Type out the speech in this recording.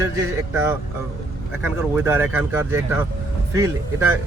যে একটা এখানকার ওয়েদার, এখানকার যে একটা ফিল, এটা।